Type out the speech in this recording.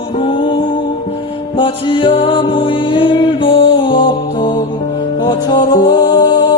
마치 아무 일도 없던 것처럼.